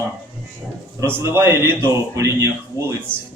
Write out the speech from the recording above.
Розливає літо по лініях вулиць.